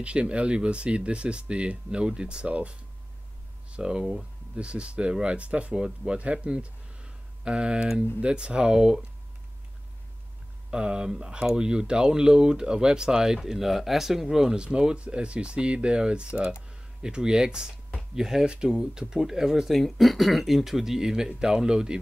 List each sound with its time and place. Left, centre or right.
0.0 s speech: right
10.7 s speech: centre
19.7 s speech: centre